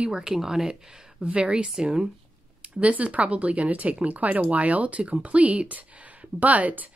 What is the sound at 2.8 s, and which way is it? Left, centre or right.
A woman's voice, right.